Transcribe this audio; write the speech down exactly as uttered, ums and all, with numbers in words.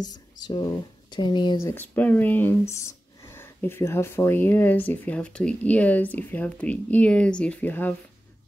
So ten years experience. If you have four years, if you have two years, if you have three years, if you have.